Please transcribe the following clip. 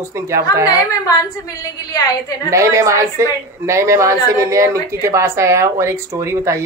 उसने क्या बताया। हम नए मेहमान से मिलने के लिए आए थे ना, नए मेहमान से मिले हैं, निक्की के पास आया और एक स्टोरी बताई।